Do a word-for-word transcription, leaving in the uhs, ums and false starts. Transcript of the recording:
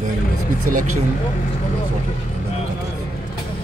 Then the speed selection, and the throttle, and then the cutoff.